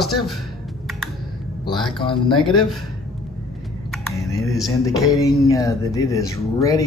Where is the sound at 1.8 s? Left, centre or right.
Centre.